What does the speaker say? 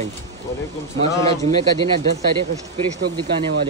वालेकुम। माशाल्लाह जुम्मे का दिन है, 10 तारीख, फिर स्टॉक दिखाने वाले।